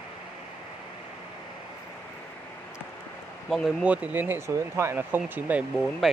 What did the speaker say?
Mọi người mua thì liên hệ số điện thoại là 0974.